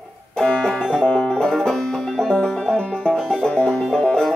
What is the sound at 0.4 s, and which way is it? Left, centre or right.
Music, centre.